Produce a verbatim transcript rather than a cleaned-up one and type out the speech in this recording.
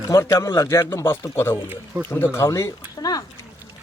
তোমার কেমন লাগছে? একদম বাস্তব কথা বলবে, তুমি তো খাওনি। না।